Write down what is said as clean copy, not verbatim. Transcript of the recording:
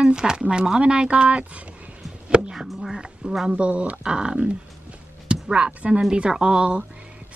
That my mom and I got. And yeah, more Rumbl wraps. And then these are all